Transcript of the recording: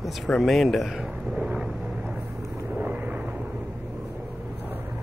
That's for Amanda.